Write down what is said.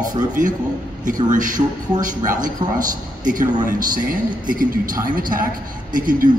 Off-road vehicle. It can run short course rallycross. It can run in sand. It can do time attack. It can do